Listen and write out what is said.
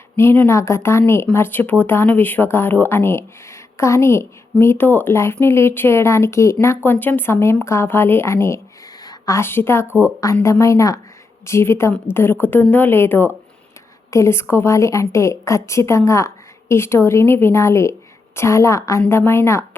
నేను నా గతాన్ని మర్చిపోతాను విశ్వగారు అని. కానీ మీతో లైఫ్ని లీడ్ చేయడానికి నాకు కొంచెం సమయం కావాలి అని. ఆశ్రితకు అందమైన జీవితం దొరుకుతుందో లేదో తెలుసుకోవాలి అంటే ఖచ్చితంగా ఈ స్టోరీని వినాలి. చాలా అందమైన.